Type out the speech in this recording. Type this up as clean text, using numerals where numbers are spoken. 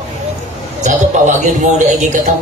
Sa ato pa, wa gyud mo di ay gikatambal.